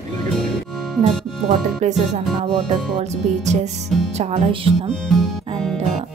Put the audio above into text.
నాకు water places అన్న, water falls, beaches చాలా ఇష్టం. అండ్.